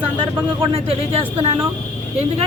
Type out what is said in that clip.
సందర్భంగా కూడా నేను తెలియజేస్తున్నాను. ఎందుకంటే